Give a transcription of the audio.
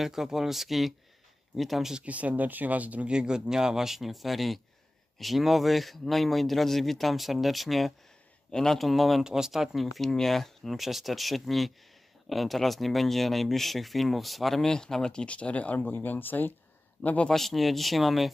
Wielkopolski. Witam wszystkich serdecznie Was drugiego dnia właśnie ferii zimowych. No i moi drodzy, witam serdecznie na ten moment w ostatnim filmie przez te 3 dni. Teraz nie będzie najbliższych filmów z farmy, nawet i 4 albo i więcej. No bo właśnie dzisiaj mamy